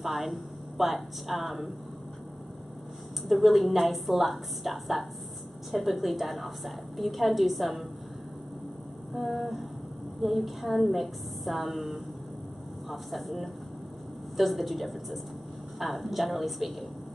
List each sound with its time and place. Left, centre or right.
0.0 s a woman's voice: centre
3.3 s a woman's voice: centre
9.1 s a woman's voice: centre